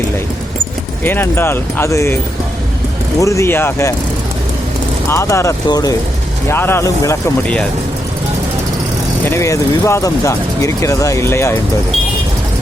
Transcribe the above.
இல்லை. ஏனென்றால் அது உறுதியாக ஆதாரத்தோடு யாராலும் விளக்க முடியாது. எனவே அது விவாதம்தான், இருக்கிறதா இல்லையா என்பது.